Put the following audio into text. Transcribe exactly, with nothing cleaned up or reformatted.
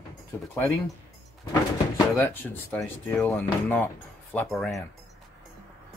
to the cladding, so that should stay still and not flap around.